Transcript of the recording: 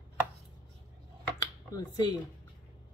Let me see.